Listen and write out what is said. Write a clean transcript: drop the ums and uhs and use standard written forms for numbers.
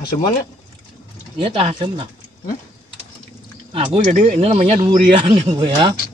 Semuanya. Iya, tah asem lah. Nah, gue jadi ini namanya durian ya, Bu ya.